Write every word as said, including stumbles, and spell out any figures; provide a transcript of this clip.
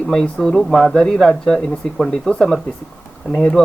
ಮೈಸೂರು ಮಾದರಿ ರಾಜ್ಯ ಎನಿಸಿಕೊಂಡಿತು, ಸಮರ್ಥಿಸಿ. ನೆಹರು.